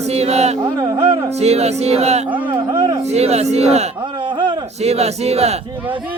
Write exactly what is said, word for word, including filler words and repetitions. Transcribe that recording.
Shiva Hara Hara Shiva Shiva Hara Hara Shiva Shiva Hara Hara Shiva Shiva. Shiva.